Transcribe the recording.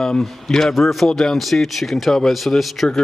You have rear fold down seats, you can tell by, so this